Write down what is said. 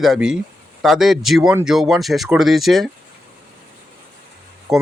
দাবি, তাদের জীবন যৌবন শেষ করে দিয়েছে।